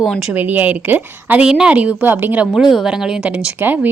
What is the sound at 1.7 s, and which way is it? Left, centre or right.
Speech, right.